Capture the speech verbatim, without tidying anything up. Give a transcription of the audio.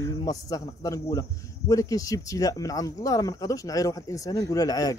مسخ نقدر نقولها، ولكن شي ابتلاء من عند الله راه ما نقدروش نعايروا واحد الإنسان نقولها العاق.